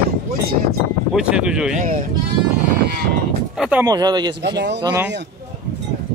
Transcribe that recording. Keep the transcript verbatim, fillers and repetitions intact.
oitocentos. oitocentos os dois, hein? É. Ela tá monjada aqui, esse bichinho? Tá não, tá não.